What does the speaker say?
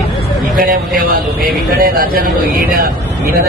ఇక్కడే ఉండేవాళ్ళు. మేము ఇక్కడే రచనలు ఈయన.